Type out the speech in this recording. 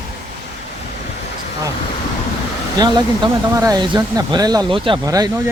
હા, જ્યાં લગીન તમે તમારા એજન્ટને ભરેલા લોચા ભરાઈ ન જાય.